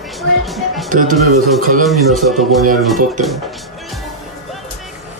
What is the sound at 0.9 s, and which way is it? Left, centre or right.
Speech, right.